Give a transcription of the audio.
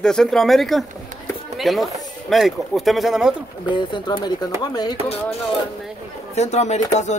De Centroamérica? México. No, México. ¿Usted mencióname otro? De Centroamérica, no va a México. No, no va a México. Centroamérica solo.